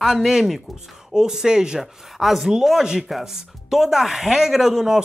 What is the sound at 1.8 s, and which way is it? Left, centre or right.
Speech, centre.